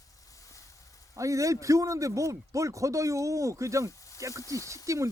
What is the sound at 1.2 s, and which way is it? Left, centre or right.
A man's voice, right.